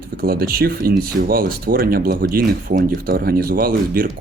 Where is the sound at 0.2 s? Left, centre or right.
Right.